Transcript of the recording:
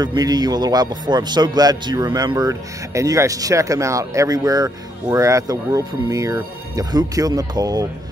Of meeting you a little while before. I'm so glad you remembered. And you guys check them out everywhere. We're at the world premiere of Who Killed Nicole.